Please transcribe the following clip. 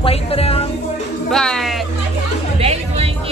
Wait for them, but they drinking.